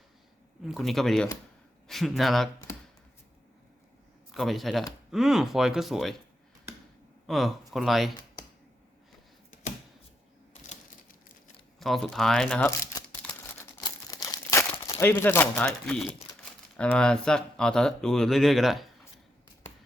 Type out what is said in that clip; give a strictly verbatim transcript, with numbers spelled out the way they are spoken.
คนนี้ก็ไปเดียว น่ารัก ก็ไปใช้ได้ อืม ฟอยล์ก็สวย เออ คนไร ซองสุดท้ายนะครับ เอ้ย ไม่ใช่ซองสุดท้าย อีเอามาสักเอาเถอะดูเรื่อยๆก็ได้